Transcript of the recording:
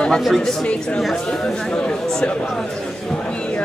And then this makes no money. So we.